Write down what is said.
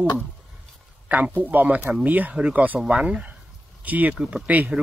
មិកម្ពុបកមកថាមាសឬក៏សវណ្ណជាគឺប្រទេសឬ។